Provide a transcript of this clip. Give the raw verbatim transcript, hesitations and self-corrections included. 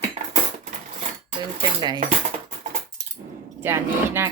เบิ่งจังใด จานนี้น่า